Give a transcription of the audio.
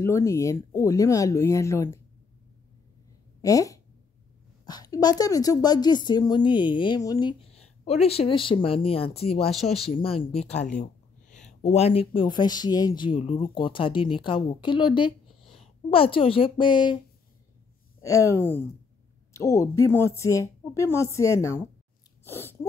Lónìí yẹn, o ò lè máa lò yẹn lọ ni. Ẹ́ ìgbà tẹ́mi tún gbọ́ gist, mo ní èé, mo ní oríṣiríṣi mà ní àǹtí wa ṣọ́ọ̀ṣì máa ń gbé kalẹ̀ o. Ó wá ní pé o fẹ́ ṣí NGO lórúkọ Tadéníkàwò. Kí ló dé? Nígbà tí o ṣe pé o ò bímọ tiẹ̀, o bímọ tiẹ̀ náà.